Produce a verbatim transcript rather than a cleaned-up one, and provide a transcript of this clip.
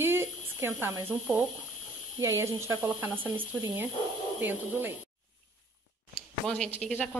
Esquentar mais um pouco e aí a gente vai colocar nossa misturinha dentro do leite. Bom, gente, o que que já